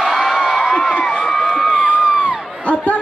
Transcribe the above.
Ata.